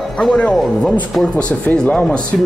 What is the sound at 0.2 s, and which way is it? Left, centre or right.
Speech, centre.